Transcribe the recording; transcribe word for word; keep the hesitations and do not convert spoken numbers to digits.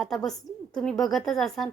आता बस तुम्ही बघतच असाल.